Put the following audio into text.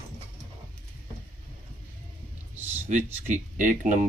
Switch की एक number.